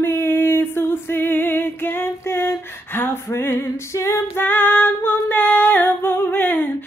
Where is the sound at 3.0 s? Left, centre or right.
Left.